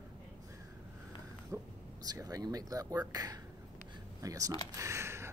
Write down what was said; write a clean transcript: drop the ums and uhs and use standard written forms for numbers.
Oh, see if I can make that work. I guess not.